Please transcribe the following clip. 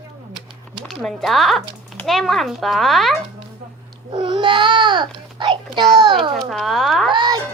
먼저 네모 한 번. 엄마, 그 다음 펼쳐서.